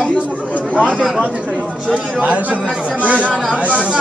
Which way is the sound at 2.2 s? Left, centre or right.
Right.